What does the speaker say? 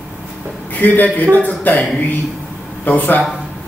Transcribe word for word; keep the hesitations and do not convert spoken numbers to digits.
Q 的绝对值等于一，都算。